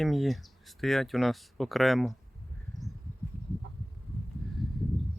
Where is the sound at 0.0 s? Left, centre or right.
Centre.